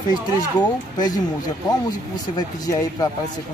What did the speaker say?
Fez 3 gols, pede música. Qual música você vai pedir aí para aparecer com